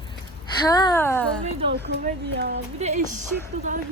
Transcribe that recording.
Ha. Komedi o komedi ya. Bir de eşek kadar.